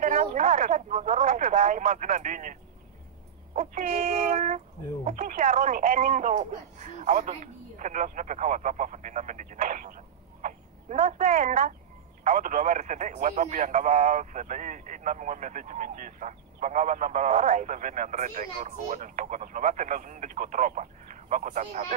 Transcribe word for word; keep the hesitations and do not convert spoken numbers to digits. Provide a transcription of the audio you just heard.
Na zwino a ri tsha ḓivha zwo ri u gai. Madzina ndi nnyi? Upfi upfi Sharon N Ndou. A vha ḓo sendela zwinepe kha WhatsApp afho, ndi nambe ndi dzhene khazwo zwino. Ndo senda. A vha ḓo dovha vha ri sende WhatsApp yanga, vha senda i i na miṅwe message minzhisa, vha nga vha namba Alright. seven hundred uri ndi wane zwi ḓo kona. Zwino vha senda zwino ndi tshi khou dropa, vha khou ḓa nṱha.